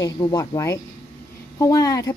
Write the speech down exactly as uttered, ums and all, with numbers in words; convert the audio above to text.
ดูบอร์ดไว้ เพราะว่าถ้า